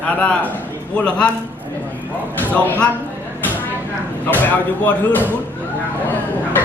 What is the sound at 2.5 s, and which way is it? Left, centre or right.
Speech, centre.